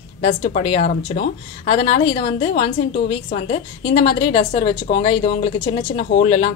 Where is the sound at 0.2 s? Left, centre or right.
Left.